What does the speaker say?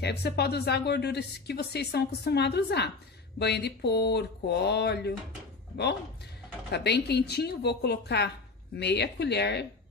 Aí você pode usar gorduras que vocês são acostumados a usar. Banha de porco, óleo, tá bom? Tá bem quentinho, vou colocar meia colher.